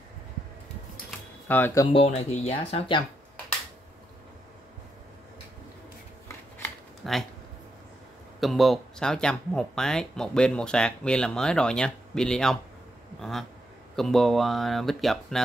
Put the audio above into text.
Rồi combo này thì giá 600. Này, combo 600, một máy, một pin, một sạc, pin là mới rồi nha, pin Li-ion. Đó. Combo vít gập.